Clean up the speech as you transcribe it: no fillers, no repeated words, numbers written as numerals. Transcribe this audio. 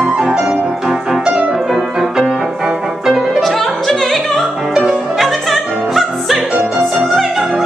John Jamaica, Alex and Hudson,